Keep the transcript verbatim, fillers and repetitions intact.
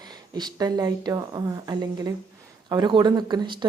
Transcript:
ഇഷ്ടമില്ലായിട്ടോ അല്ലെങ്കിൽ അവരെ കൂടെ നിൽക്കുന്ന ഇഷ്ടം.